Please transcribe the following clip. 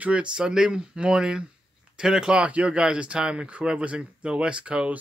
Patriots Sunday morning, 10 o'clock your guys' time, and whoever's in the West Coast.